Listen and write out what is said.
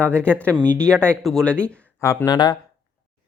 তাদের ক্ষেত্রে মিডিয়াটা একটু বলে দিই। আপনারা।